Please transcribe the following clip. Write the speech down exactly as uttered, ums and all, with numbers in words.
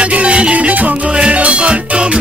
Giwili mikwongo ero kod thum.